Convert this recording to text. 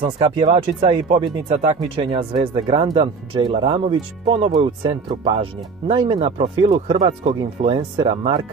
Bosanska pjevačica i pobjednica takmičenja Zvezde Granda, Džejla Ramović, ponovo je u centru pažnje. Naime, na profilu hrvatskog influencera Marka